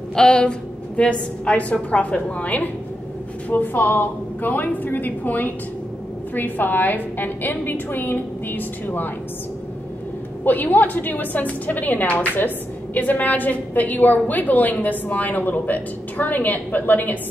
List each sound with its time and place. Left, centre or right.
0.1 s a woman's voice: centre; by 9.1 s left
10.4 s a woman's voice: left